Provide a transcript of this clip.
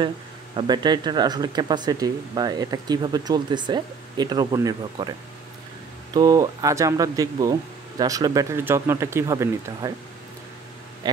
ব্যাটারিটার আসলে ক্যাপাসিটি বা এটা কিভাবে চলতেছে এটার উপর নির্ভর করে। তো আজ আমরা দেখব যে আসলে ব্যাটারির যত্নটা কিভাবে নিতে হয়।